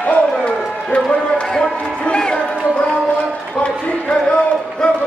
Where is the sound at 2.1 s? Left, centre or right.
Centre.